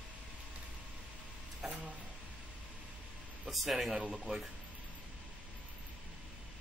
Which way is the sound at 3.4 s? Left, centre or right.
Centre.